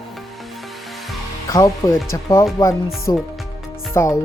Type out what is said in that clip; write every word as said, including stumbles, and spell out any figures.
เขาเปิดเฉพาะวันศุกร์เสาร์